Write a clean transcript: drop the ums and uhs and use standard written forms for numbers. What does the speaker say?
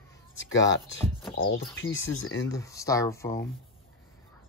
It's got all the pieces in the styrofoam.